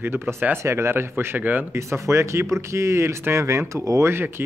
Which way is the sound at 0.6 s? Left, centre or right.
Right.